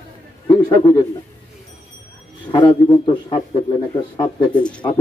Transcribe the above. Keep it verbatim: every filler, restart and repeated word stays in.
হিংসা করেন না। সারা জীবন তো সাপ দেখলেন, একটা সাপ দেখেন, সাপ।